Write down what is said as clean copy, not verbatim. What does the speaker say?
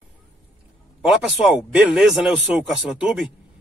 Olá pessoal, beleza, né? Eu sou o Caçula Tube.